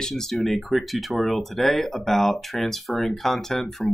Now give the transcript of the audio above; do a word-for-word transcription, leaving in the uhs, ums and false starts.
Doing a quick tutorial today about transferring content from